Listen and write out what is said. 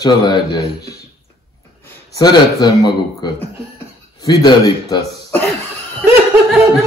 Családja is. Szeretem magukat. Fidelitas.